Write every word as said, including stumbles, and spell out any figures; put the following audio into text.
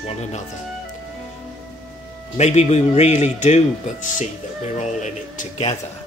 One another. Maybe we really do but see that we're all in it together.